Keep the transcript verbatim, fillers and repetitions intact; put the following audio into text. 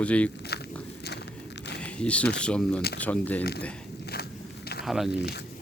도저히 있을 수 없는 존재인데 하나님이.